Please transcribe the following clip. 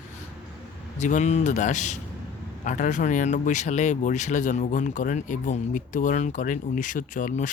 জীবনানন্দ দাশ 1899 সালে বরিশালে জন্মগ্রহণ করেন এবং মৃত্যুবরণ করেন 1954।